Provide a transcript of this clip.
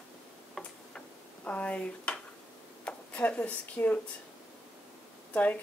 I cut this cute die.